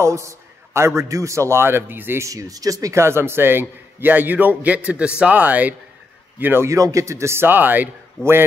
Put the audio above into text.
I reduce a lot of these issues just because I'm saying, yeah, you don't get to decide, you don't get to decide when.